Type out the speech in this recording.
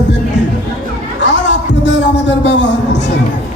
ব্যক্তি আর আপনাদের আমাদের ব্যবহার করছেন।